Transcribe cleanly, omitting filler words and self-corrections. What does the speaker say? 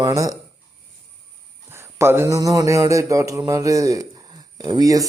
ആണ്. 11 മണിയോടെ ഡോക്ടർമാർ VS.